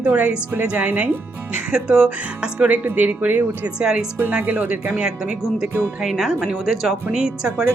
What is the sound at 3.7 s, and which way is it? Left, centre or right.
Speech, centre.